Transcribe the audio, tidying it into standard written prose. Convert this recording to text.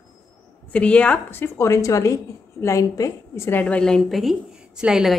फिर ये आप सिर्फ ऑरेंज वाली लाइन पे, इस रेड वाली लाइन पे ही सिलाई लगाइए।